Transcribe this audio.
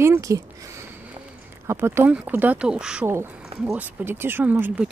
А потом куда-то ушел. Господи, где же он может быть?